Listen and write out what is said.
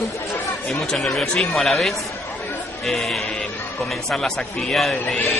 Y mucho nerviosismo a la vez. Comenzar las actividades de